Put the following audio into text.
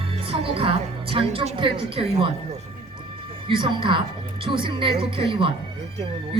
서구갑 장종태 국회의원, 유성갑 조승래 국회의원,